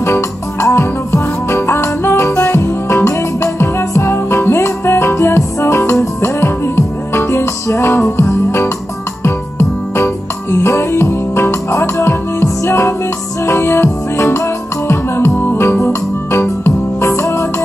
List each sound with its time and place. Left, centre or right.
0.0 s music: left